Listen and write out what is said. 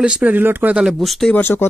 স্পিডে রিলোড করে, তাহলে বুঝতেই পারছো।